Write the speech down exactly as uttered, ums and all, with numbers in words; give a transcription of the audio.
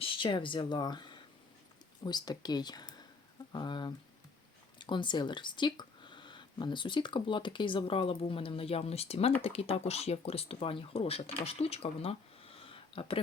Ще взяла ось такий консилер стік. У мене сусідка була, такий забрала, був у мене в наявності. У мене такий також є в користуванні. Хороша така штучка, вона.